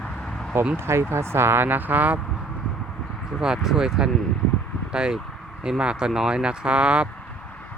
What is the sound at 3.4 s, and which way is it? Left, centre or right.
Speech, centre.